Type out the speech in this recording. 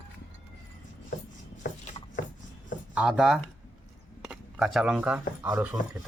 আদা, কাঁচা লঙ্কা আর রসুন থেতো।